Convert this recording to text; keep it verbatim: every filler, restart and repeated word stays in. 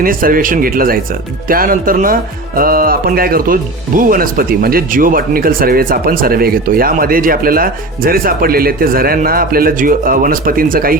सर्वेक्षण घेतलं जायचं. त्यानंतरनं अ, आपण काय करतो, भूवनस्पती म्हणजे जिओ बॉटनिकल सर्वेचा आपण सर्वे घेतो. यामध्ये जे आपल्याला झरे सापडलेले आहेत, ते झऱ्यांना आपल्याला जिओ अ, वनस्पतींचं काही.